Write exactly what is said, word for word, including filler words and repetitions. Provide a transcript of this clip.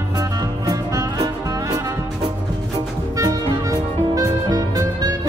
(no speech)